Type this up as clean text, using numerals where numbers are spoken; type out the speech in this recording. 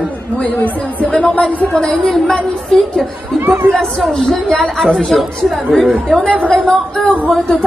Oui, c'est vraiment magnifique. On a une île magnifique, une population géniale, accueillante, tu l'as vu. Oui. Et on est vraiment heureux de